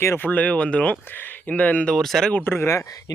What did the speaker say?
கீரை ஃபுல்லாகவே வந்துடும். இந்த ஒரு சிறகு விட்டுருக்குறேன்.